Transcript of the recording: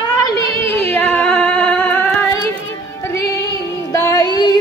Ring.